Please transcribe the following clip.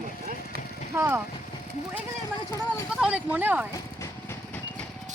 হ্যাঁ, এগুলি মানে ছোটবেলার কথা অনেক মনে হয়।